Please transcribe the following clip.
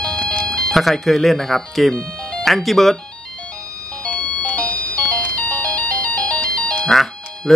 ถ้าใครเคยเล่นนะครับเกม Angry Bird อ่ะ